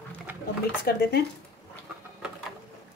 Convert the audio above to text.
अब मिक्स कर देते हैं।